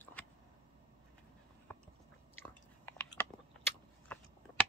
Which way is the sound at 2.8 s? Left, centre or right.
Centre.